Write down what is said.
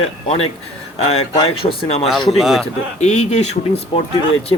অনেক কয়েকশো সিনেমার শুটিং হয়েছে। তো এই যে শুটিং স্পটটি রয়েছে।